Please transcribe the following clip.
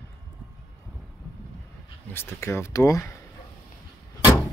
Ось таке авто.